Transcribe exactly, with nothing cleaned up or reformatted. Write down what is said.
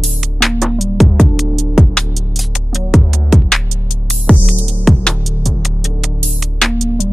(no speech)